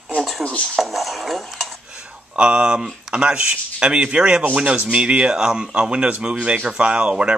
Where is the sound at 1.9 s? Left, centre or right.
Right.